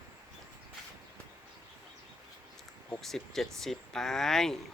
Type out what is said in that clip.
60-70 ไม้